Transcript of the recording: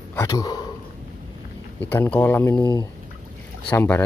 Aduh, ikan kolam ini sambar.